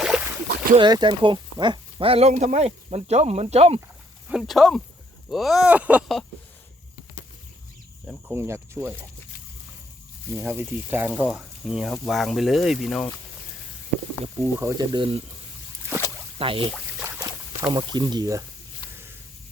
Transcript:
ช่วยอาจารย์คงมา มาลงทำไม มันจม มันจม มันจม โอ้ อาจารย์คงอยากช่วย นี่ครับวิธีการก็นี่ครับวางไปเลยพี่น้อง เดี๋ยวปูเขาจะเดิน ไต่ เข้ามากินเหยื่อ